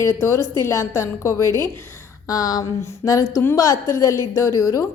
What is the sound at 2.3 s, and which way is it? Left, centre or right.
A woman's voice, left.